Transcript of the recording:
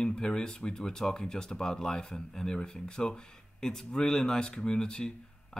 Peries, we were talking just about life and everything. So it's really a nice community.